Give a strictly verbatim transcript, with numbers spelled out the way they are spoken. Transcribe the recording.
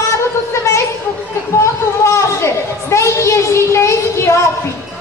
Младото семейство каквото може, с нейния житейски опит.